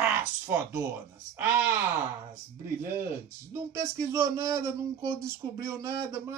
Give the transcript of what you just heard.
As fodonas, as brilhantes. Não pesquisou nada, não descobriu nada, mas.